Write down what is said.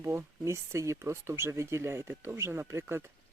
Бо місце її просто вже виділяєте. То вже, наприклад,